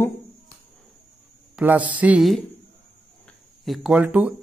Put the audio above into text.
Plus c equal to।